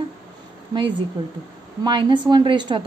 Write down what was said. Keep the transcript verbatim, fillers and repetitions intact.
Mug is equal to minus one raise to आता.